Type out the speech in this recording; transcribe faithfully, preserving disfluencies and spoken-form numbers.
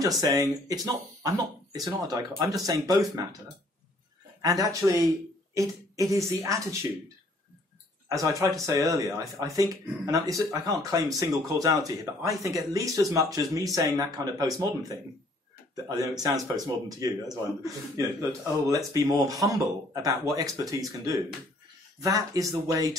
Just saying it's not, I'm not, it's not a dichotomy. I'm just saying both matter. And actually, it, it is the attitude. As I tried to say earlier, I, th- I think, and I, I can't claim single causality here, but I think at least as much as me saying that kind of postmodern thing, that I know it sounds postmodern to you, that's why I'm, you know, that, oh, let's be more humble about what expertise can do. That is the way